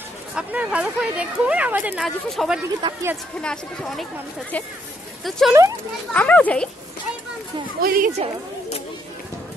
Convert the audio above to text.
আপনারা ভালো করে দেখুন, আমাদের নাজিফা সবার দিকে তাকিয়ে আছে, এখানে আশেপাশে অনেক মানুষ আছে। তো চলুন আমরাও যাই, ওইদিকে চলো।